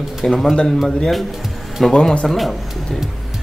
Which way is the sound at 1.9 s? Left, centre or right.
Centre.